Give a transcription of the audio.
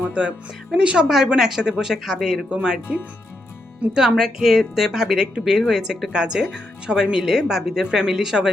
মতো, মানে সব ভাই বোন একসাথে বসে খাবে এরকম আর কি। তো আমরা খেয়ে ভাবিরা একটু বের হয়েছে একটু কাজে, সবাই মিলে, ভাবিদের ফ্যামিলি সবাই।